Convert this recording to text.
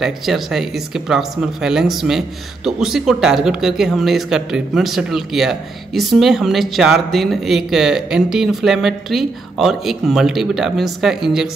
Fractures है इसके proximal phalanx में, तो उसी को टारगेट करके हमने इसका ट्रीटमेंट सेटल किया। इसमें हमने 4 दिन एक एंटी इन्फ्लेमेटरी और एक मल्टीविटामिन्स का इंजेक्शन।